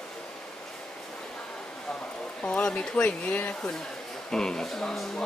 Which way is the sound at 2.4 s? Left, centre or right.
Left.